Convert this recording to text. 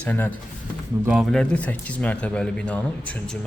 Sənəd müqavilədir. 8 mərtəbəli binanın 3-cü.